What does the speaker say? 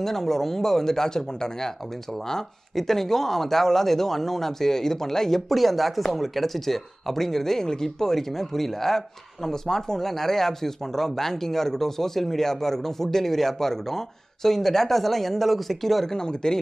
வந்து நம்மளை ரொம்ப வந்து டார்ச்சர் பண்ணிட்டானுங்க அப்படின்னு சொல்லலாம். இத்தனைக்கும் அவன் தேவையில்லாத எதுவும் அன்னோன் ஆப்ஸ் இது பண்ணல. எப்படி அந்த ஆக்சஸ் அவங்களுக்கு கிடைச்சிச்சு அப்படிங்கிறது எங்களுக்கு இப்போ வரைக்குமே புரியல. நம்ம ஸ்மார்ட் ஃபோனில் நிறைய ஆப்ஸ் யூஸ் பண்ணுறோம். பேங்கிங்காக இருக்கட்டும், சோசியல் மீடியா ஆப்பாக இருக்கட்டும், ஃபுட் டெலிவரி ஆப்பாக இருக்கட்டும். ஸோ இந்த டேட்டாஸ் எல்லாம் எந்த அளவுக்கு செக்யூராக இருக்குன்னு நமக்கு தெரியல.